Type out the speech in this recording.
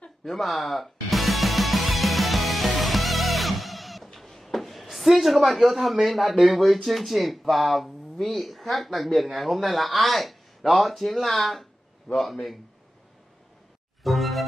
Nếu mà xin chào các bạn yêu thân mến đã đến với chương trình, và vị khách đặc biệt ngày hôm nay là ai? Đó chính là vợ mình.